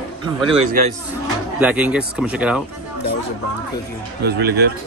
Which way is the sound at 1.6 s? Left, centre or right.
Centre.